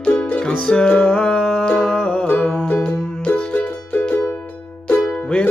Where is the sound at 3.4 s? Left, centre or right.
Left.